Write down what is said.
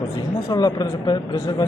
Così, non solo la preservazione.